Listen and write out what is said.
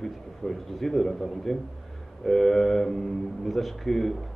Política foi reduzida durante algum tempo, mas acho que